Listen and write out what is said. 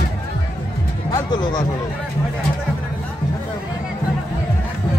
ফালতু লোক আসলে।